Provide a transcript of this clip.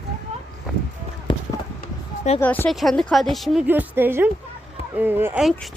Arkadaşlar kendi kardeşimi göstereceğim. En küçük.